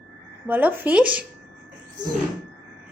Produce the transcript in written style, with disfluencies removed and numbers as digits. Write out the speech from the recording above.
বলো ফিশ।